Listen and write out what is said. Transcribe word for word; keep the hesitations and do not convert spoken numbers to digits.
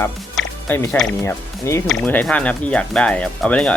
เอ้ยไม่ใช่อันนี้ครับ อันนี้ถุงมือไททันนะครับที่อยากได้ครับ เอาไปเล่นกับ